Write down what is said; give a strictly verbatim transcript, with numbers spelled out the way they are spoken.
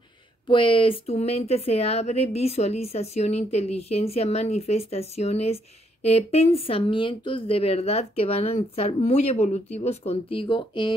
Pues tu mente se abre, visualización, inteligencia, manifestaciones, eh, pensamientos de verdad que van a estar muy evolutivos contigo en